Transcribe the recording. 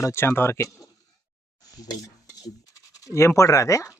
వచ్చేంతవరకు. ఏం పొడి అదే?